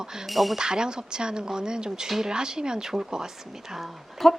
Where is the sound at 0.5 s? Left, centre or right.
Right.